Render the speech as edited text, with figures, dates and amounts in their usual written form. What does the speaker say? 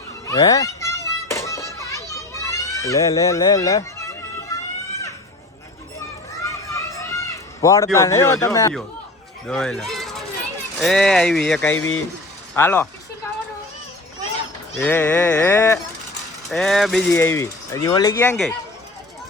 હે, લે લે લે લે, પડતા નહીં હો તમે. જોઈ લે. એ આવી, એક આવી. હાલો, એ એ એ એ બીજી આવી. હજી ઓલી ક્યાં ગઈ?